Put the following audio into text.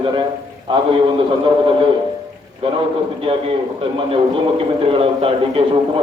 ಹಾಗೂ ಈ ಒಂದು ಸಂದರ್ಭದಲ್ಲಿ ಘನ ಉಪಸ್ಥಿತಿಯಾಗಿ ಸನ್ಮಾನ್ಯ ಉಪಮುಖ್ಯಮಂತ್ರಿಗಳಾದಂತಹ ಡಿ.ಕೆ. ಶಿವಕುಮಾರ್.